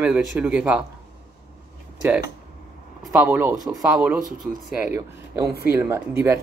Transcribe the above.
Dove c'è lui che fa, cioè, favoloso, favoloso sul serio. È un film divertente.